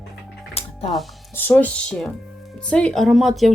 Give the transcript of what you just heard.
Так, що ще? Цей аромат я